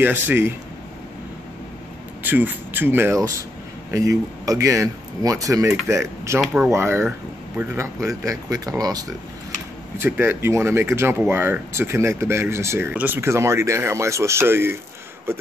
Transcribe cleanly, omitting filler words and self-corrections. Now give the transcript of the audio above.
ESC, two males, and you again want to make that jumper wire. Where did I put it that quick? I lost it. You take that, you want to make a jumper wire to connect the batteries in series. Just because I'm already down here, I might as well show you. But